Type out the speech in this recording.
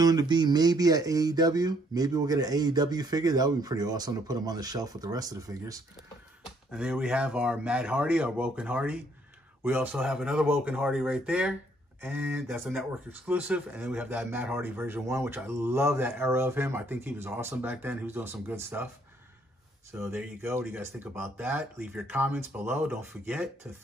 Soon to be maybe at AEW. Maybe we'll get an AEW figure. That would be pretty awesome to put them on the shelf with the rest of the figures. And there we have our Matt Hardy, our Woken Hardy. We also have another Woken Hardy right there. And that's a network exclusive. And then we have that Matt Hardy version 1, which I love that era of him. I think he was awesome back then. He was doing some good stuff. So there you go. What do you guys think about that? Leave your comments below. Don't forget to